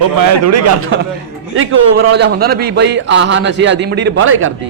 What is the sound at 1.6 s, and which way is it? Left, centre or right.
A man's voice, right.